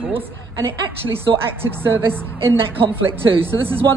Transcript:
And it actually saw active service in that conflict too. So this is one.